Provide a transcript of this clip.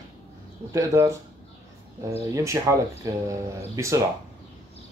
وتقدر يمشي حالك بسرعة.